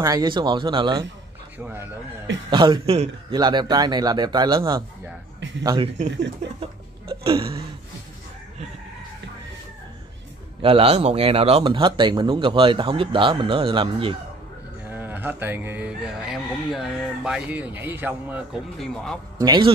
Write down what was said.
2 với số 1 số nào lớn? Số 2 lớn hơn. Ừ, vậy là đẹp trai này là đẹp trai lớn hơn. Dạ. Ừ. Rồi lỡ một ngày nào đó mình hết tiền mình uống cà phê, ta không giúp đỡ mình nữa thì làm cái gì? Hết tiền thì em cũng bay nhảy xong cũng đi mò ốc. Nhảy xuống.